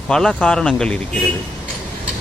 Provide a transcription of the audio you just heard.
பல காரணங்கள் இருக்கிறது.